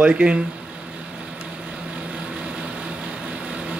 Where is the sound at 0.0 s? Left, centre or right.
Right.